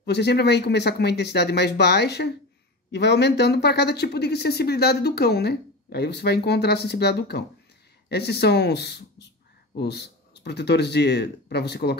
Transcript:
Você sempre vai começar com uma intensidade mais baixa e vai aumentando para cada tipo de sensibilidade do cão, né? Aí você vai encontrar a sensibilidade do cão. Esses são os protetores para você colocar.